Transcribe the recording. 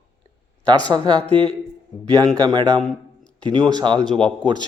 তার সাথে সাথে বিয়াঙ্কা ম্যাডাম তিনিও সওয়াল জবাব করছেন।